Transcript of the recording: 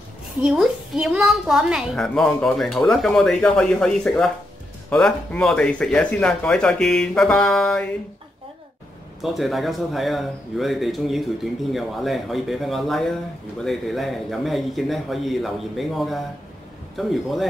少少芒果味。係芒果味。好啦，咁我哋而家可以食啦。好啦，咁我哋食嘢先啦，各位再見，拜拜。多謝大家收睇啊！如果你哋中意呢條短片嘅話咧，可以俾翻個 like 啊！如果你哋咧有咩意見咧，可以留言俾我噶。咁如果咧，